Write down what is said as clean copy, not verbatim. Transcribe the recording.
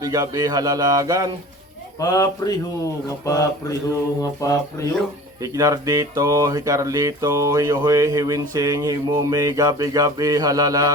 Gab-i ha lalagan. Papriho nga papriho nga papriho. Hi Nardito, hi Carlito, hi Yohoy, hi Winsing, hi Mumi, gab-i-gab-i ha lalagan.